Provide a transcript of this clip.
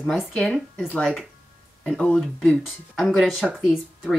My skin is like an old boot. I'm gonna chuck these three.